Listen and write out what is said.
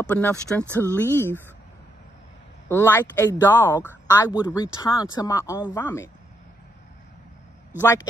Enough strength to leave. Like a dog, I would return to my own vomit. Like